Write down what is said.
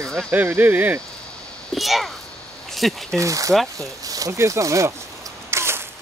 That's heavy duty, ain't it? Yeah. You can't even scratch it. Let's get something else.